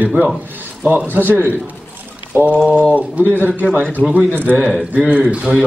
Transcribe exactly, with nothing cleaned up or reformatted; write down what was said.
고요. 어, 사실 어, 무대 인사를 꽤 많이 돌고 있는데 늘 저희.